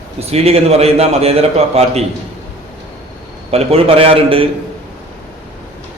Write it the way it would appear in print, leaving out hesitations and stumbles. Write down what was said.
മുസ്ലിം league എന്ന് പറയുന്ന മതേതര പാർട്ടി പലപ്പോഴും പറയാറുണ്ട്.